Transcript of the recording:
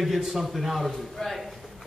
Get something out of it. Right.